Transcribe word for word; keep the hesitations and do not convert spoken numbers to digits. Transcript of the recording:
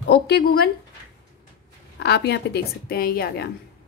Okay Google, आप यहाँ पे देख सकते हैं ये आ गया।